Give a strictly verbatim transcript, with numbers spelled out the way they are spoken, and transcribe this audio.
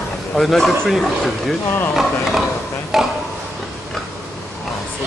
Ale najpierw czujniki chcę widzieć. No, no, okej, okej.